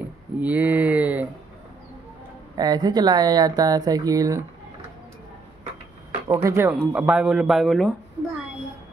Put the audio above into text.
ये ऐसे चलाया जाता है साइकिल। ओके चलो बाय बोलो, बाय बोलो। बाय।